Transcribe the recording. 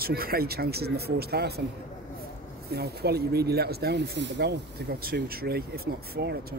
Some great chances in the first half, and quality really let us down in front of the goal to go 2, 3, if not 4 at times.